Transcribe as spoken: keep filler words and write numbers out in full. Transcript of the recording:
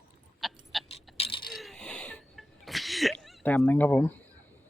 แต้มหนึ่งครับผม